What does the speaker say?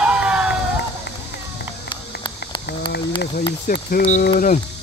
자, 이래서 1세트는.